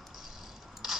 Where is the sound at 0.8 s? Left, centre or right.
Centre.